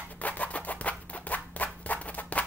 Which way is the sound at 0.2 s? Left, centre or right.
Left.